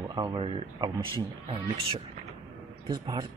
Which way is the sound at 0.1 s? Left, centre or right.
Centre.